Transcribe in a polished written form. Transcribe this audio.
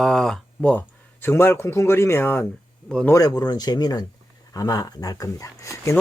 뭐 정말 쿵쿵거리면 뭐 노래 부르는 재미는 아마 날 겁니다.